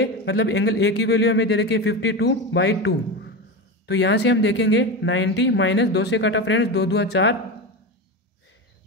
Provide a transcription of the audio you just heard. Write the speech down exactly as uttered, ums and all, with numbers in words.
मतलब angle A की value हमें दे रखी है fifty two by two. तो यहाँ से हम देखेंगे नाइन्टी माइनस दो से काटा फ्रेंड्स, दो दो चार।